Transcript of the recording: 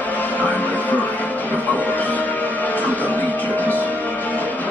I'm referring, of course, to the Legions.